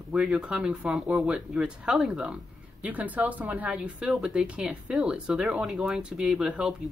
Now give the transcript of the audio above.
where you're coming from or what you're telling them. You can tell someone how you feel, but they can't feel it. So they're only going to be able to help you.